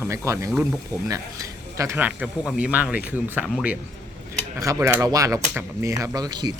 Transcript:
สมัยก่อนอย่างรุ่นพวกผมเนี่ย จะถนัดกับพวกแบบนี้มากเลยคือสามเหลี่ยม นะครับ เวลาเราวาดเราก็จับแบบนี้ครับแล้วก็ขีด